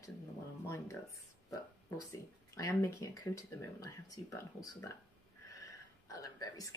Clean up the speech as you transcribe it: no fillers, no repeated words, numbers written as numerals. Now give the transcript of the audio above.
Than the one on mine does, but we'll see. I am making a coat at the moment. I have to do buttonholes for that, and I'm very scared.